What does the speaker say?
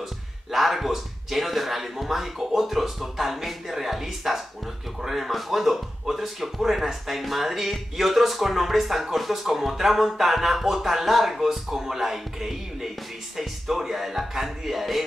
Largos, llenos de realismo mágico, otros totalmente realistas, unos que ocurren en Macondo, otros que ocurren hasta en Madrid y otros con nombres tan cortos como Tramontana o tan largos como la increíble y triste historia de la Cándida.